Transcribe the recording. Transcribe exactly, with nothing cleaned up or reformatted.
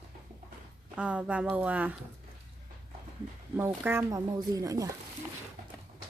À, và màu à, màu cam và màu gì nữa nhỉ?